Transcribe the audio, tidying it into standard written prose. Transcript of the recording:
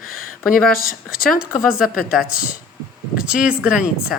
Ponieważ chciałam tylko Was zapytać, gdzie jest granica?